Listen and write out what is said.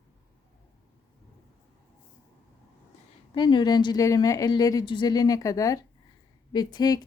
Ben öğrencilerime elleri düzelene kadar ve tek